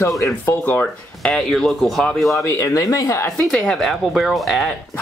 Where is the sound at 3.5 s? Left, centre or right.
Centre.